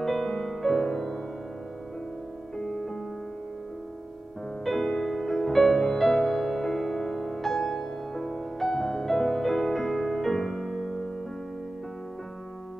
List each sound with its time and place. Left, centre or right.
0.0 s music: centre
2.5 s music: centre
4.6 s music: centre